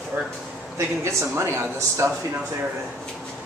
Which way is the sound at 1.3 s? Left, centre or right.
Right.